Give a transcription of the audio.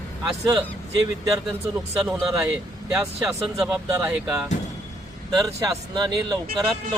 असं जे विद्यार्थ्यांचं नुकसान होणार आहे त्यास शासन जबाबदार आहे का? तर शासनाने लवकरात लवकर.